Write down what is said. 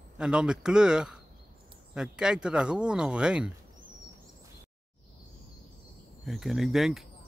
En dan de kleur, dan kijkt er daar gewoon overheen. Kijk, en ik denk